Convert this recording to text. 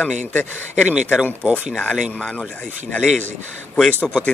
E rimettere un po' Finale in mano ai finalesi. Questo